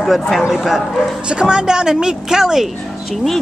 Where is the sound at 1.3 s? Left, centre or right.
Centre.